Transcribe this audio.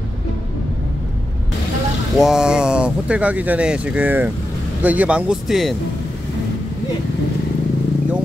와, 호텔 가기 전에 지금 이게 망고스틴.